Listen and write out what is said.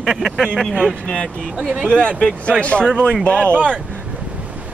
Amy Hojnacki. Okay, look at that big It's like shriveling balls. Bart.